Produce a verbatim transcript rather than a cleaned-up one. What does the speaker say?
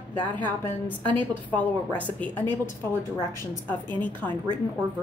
That happens. Unable to follow a recipe, unable to follow directions of any kind, written or verbal.